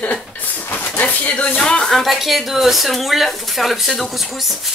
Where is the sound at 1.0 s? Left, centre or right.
Left.